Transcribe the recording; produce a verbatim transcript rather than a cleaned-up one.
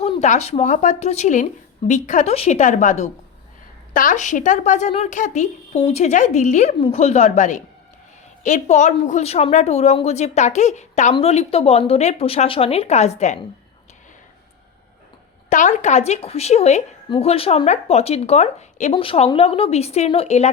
দাস মহাপাত্র ছিলেন বিখ্যাত সেতার বাদক। তার সেতার বাজানোর খ্যাতি পৌঁছে যায় দিল্লির মুঘল দরবারে। এরপর মুঘল সম্রাট ঔরঙ্গজেব তাকে তাম্রলিপ্ত বন্দরের প্রশাসনের কাজ দেন। তার কাজে খুশি হয়ে মুঘল সম্রাট পচেতগড় এবং সংলগ্ন বিস্তীর্ণ এলাকা।